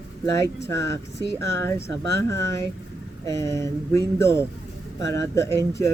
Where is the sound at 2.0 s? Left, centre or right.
Right.